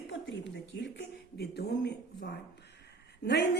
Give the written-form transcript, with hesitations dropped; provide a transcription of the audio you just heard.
Потрібно тільки відомі вам.